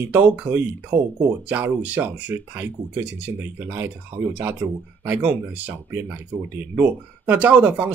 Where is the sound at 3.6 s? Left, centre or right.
Right.